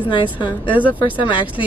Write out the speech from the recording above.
Nice, huh? This is the first time I actually